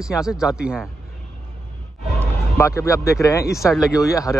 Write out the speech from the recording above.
यहाँ से जाती हैं। बाकी अभी आप देख रहे हैं इस साइड लगी हुई है।